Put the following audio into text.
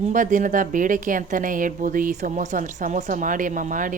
ತುಂಬ ದಿನದ ಬೇಡಿಕೆ ಅಂತಲೇ ಹೇಳ್ಬೋದು ಈ ಸಮೋಸ. ಅಂದರೆ ಸಮೋಸ ಮಾಡಿ ಅಮ್ಮ ಮಾಡಿ.